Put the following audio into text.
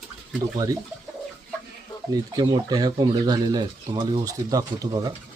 दुपारी. आणि इतक्या मोठ्या ह्या कोंबड्या झालेल्या आहेत, तुम्हाला व्यवस्थित दाखवतो बघा.